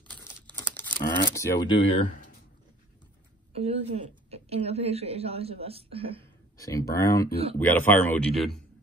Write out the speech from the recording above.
All right, see how we do here. Losing in the picture is always the best. St. Brown. Ooh, we got a fire emoji, dude.